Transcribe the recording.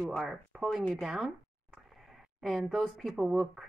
are pulling you down. And those people will